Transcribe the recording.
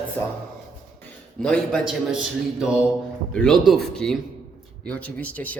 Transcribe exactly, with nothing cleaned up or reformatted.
Co? No i będziemy szli do lodówki. I oczywiście się